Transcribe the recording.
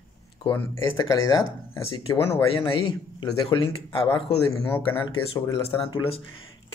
con esta calidad. Así que bueno, vayan ahí. Les dejo el link abajo de mi nuevo canal que es sobre las tarántulas.